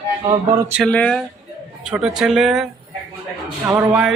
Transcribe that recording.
আমার বড় ছেলে, ছোট ছেলে, আমার ওয়াইফ।